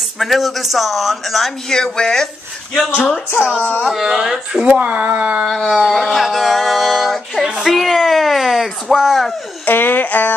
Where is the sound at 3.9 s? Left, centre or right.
Centre.